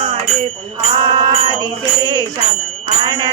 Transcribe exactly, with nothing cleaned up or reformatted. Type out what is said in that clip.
Adisheshan.